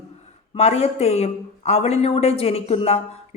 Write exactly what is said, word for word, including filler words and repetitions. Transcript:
മറിയത്തെയും അവളിലൂടെ ജനിക്കുന്ന.